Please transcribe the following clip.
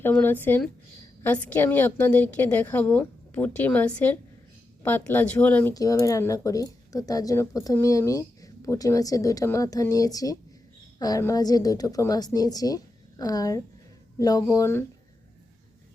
কেমন আছেন? আজকে আমি আপনাদেরকে দেখাবো পুঁটি মাছের পাতলা ঝোল আমি কিভাবে রান্না করি। তো তার জন্য প্রথমেই আমি পুঁটি মাছের দুইটা মাথা নিয়েছি, আর মাঝে দুই টুকরো মাছ নিয়েছি, আর লবণ,